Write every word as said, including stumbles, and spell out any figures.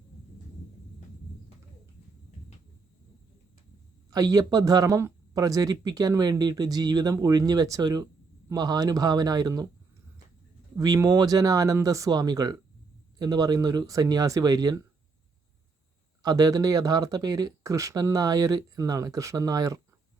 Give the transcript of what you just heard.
അയ്യപ്പധർമ്മം പ്രചരിപ്പിക്കാൻ വേണ്ടിയിട്ട് ജീവിതം ഒഴിഞ്ഞു വെച്ച ഒരു മഹാനുഭാവനായിരുന്നു വിമോചനാനന്ദ സ്വാമികൾ എന്ന് പറയുന്നൊരു സന്യാസി വര്യൻ. അദ്ദേഹത്തിന്റെ യഥാർത്ഥ പേര് കൃഷ്ണൻ നായർ എന്നാണ്, കൃഷ്ണൻ നായർ.